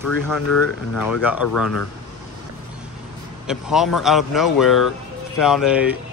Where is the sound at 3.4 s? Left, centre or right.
Centre.